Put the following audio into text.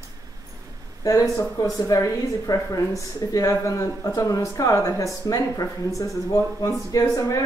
That is, of course, a very easy preference. If you have an autonomous car that has many preferences, it wants to go somewhere.